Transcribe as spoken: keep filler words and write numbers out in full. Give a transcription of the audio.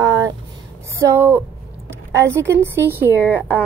Uh, so as you can see here, um,